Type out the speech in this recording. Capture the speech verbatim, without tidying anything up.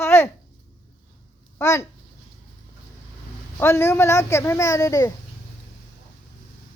ย อ้วน อ้วนลืมมาแล้วเก็บให้แม่ด้วยดิ